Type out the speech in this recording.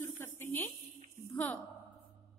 शुरू करते हैं भ।